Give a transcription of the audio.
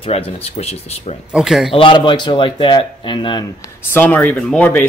Threads and it squishes the spring. Okay. A lot of bikes are like that, and then some are even more basic.